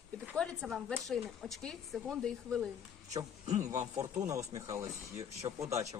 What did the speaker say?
І підкоряться вам вершини, очки, секунди і хвилини. Щоб вам фортуна усміхалась, щоб удача.